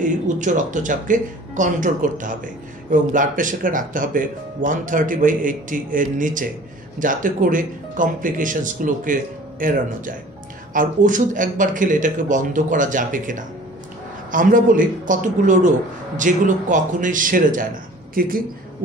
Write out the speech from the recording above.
এই উচ্চ রক্তচাপকে কন্ট্রোল করতে হবে এবং ব্লাড প্রেশারকে রাখতে হবে 130/80 এর নিচে, যাতে করে কমপ্লিকেশনসগুলোকে এড়ানো যায়। আর ওষুধ একবার খেলে এটাকে বন্ধ করা যাবে কিনা? আমরা বলি কতগুলো রোগ যেগুলো কখনোই সেরে যায় না। কী কী?